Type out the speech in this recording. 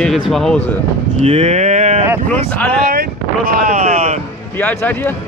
Zu Hause. Yeah! Plus alle Filme. Wie alt seid ihr?